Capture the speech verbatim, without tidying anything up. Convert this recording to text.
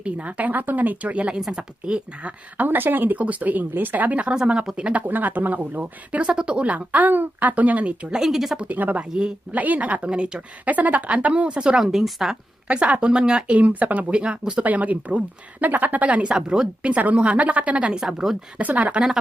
Pilipina, kay ang aton nga nature iya lain sang sa puti na. Amo na siya yang hindi ko gusto i-English kay abi na karon sa mga puti nagdako na nga aton mga ulo. Pero sa totoo lang, ang aton nga nature lain gid sa puti nga babayi. Lain ang aton nga nature. Kay sa nadakaan ta mo sa surroundings ta, kag sa aton man nga aim sa pangabuhi nga gusto tayo mag-improve. Naglakat na ta gani sa abroad. Pinsaron mo ha, naglakat ka na gani sa abroad. Dason ara ka na.